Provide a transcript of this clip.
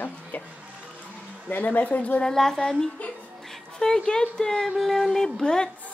Okay. None of my friends want to laugh at me. Forget them, lonely butts.